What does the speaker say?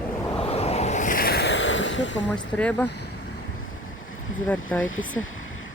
Якщо комусь треба, звертайтеся.